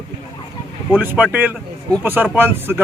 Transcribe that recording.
Police Patil, उपसरपंच.